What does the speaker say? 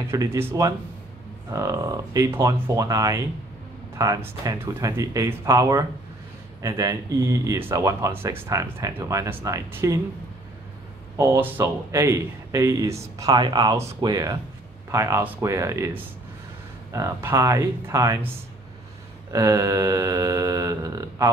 Actually this one, 8.49 times 10 to 28th power, and then E is 1.6 times 10 to minus 19. Also A is pi r square. Pi r square is pi times r.